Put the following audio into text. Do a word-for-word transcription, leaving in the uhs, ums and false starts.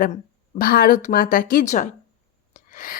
ভারত মাতা কি জয়।